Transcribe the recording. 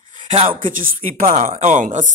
How could you sleep on a